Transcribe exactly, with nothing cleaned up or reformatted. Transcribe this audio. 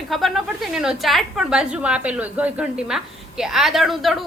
ખબર ન પડતી ને એનો ચાર્ટ પણ બાજુમાં આપેલો હોય ઘંટીમાં કે આ દળું દળવું.